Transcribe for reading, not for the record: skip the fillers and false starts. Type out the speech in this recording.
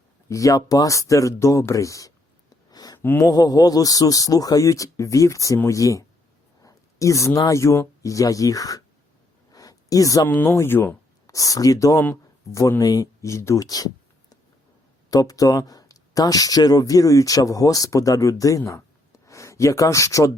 Я пастир добрий, мого голосу слухають вівці мої, і знаю я їх, і за мною слідом вони йдуть. Тобто та щиро віруюча в Господа людина, яка.